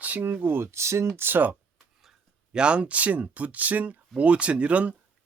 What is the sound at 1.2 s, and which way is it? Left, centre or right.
Speech, right.